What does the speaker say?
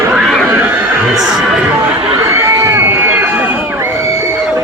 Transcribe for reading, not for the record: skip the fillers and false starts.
Yes.